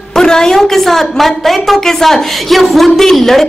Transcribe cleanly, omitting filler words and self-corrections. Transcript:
परायों के साथ, मातहतों के साथ, ये खुद ही लड़।